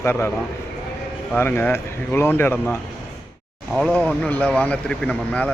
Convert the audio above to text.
உட்கார்ற இடம் பாருங்கள், இவ்வளோண்டு இடம் தான், அவ்வளோ ஒன்றும் இல்லை. வாங்க திருப்பி நம்ம மேலே.